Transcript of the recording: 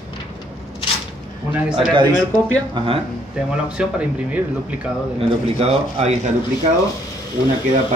Una vez que sale la primera copia, tenemos la opción para imprimir el duplicado. El duplicado, ahí está el duplicado. Una queda para